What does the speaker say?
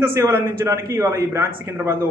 సేవలు అందించడానికి ఇవాళ ఈ బ్రాంచ్ సికింద్రాబాద్లో.